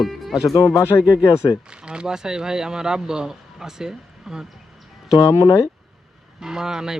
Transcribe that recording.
আচ্ছা, তোমার বাসায় কে কে আছে? আমার বাসায় ভাই আমার আব্বা আছে। আমার তোমার আম্মু নাই? মা নাই।